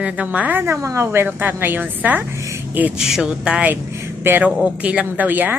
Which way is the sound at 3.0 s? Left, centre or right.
Centre.